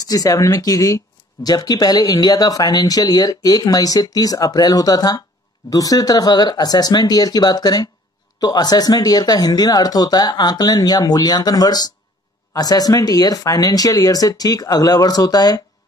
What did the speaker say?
में की गई, जबकि पहले इंडिया का फाइनेंशियल ईयर 1 मई से 30 अप्रैल होता था। दूसरी तरफ अगर असेसमेंट ईयर की बात करें तो असेसमेंट ईयर का हिंदी में अर्थ होता है आकलन या मूल्यांकन वर्ष। Assessment year financial year से ठीक अगला वर्ष होता है।